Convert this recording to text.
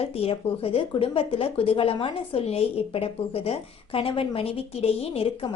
தீரப்போகுது. குடும்பத்துல குதூகலமான சூழ்நிலை ஏற்பட போகுது. கணவன் மனைவிக்கிடையே நெருக்கம்.